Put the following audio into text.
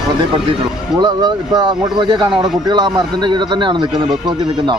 ശ്രദ്ധയിൽപ്പെടുത്തിയിട്ടുള്ളത്. School ഇപ്പോൾ അങ്ങോട്ട് നോക്കിയാൽ കാണാം, അവിടെ കുട്ടികൾ ആ മരത്തിന്റെ കീഴിൽ തന്നെയാണ് നിൽക്കുന്നത്, ബസ് നോക്കി നിൽക്കുന്നത്.